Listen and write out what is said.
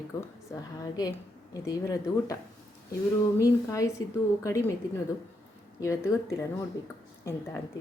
So ಹಾಗೆ ಇದು ಇವರದ್ದು ಊಟ. ಇವರು ಮೀನು ಕಾಯಿಸಿದ್ದು ಕಡಿಮೆ ತಿನ್ನೋದು. ಇವತ್ತು ಗೊತ್ತಿಲ್ಲ, ನೋಡಬೇಕು ಎಂತ ಅಂತೇಳಿ.